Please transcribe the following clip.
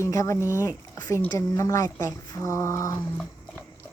กินครับวันนี้ฟินจนน้ำลายแตกฟอง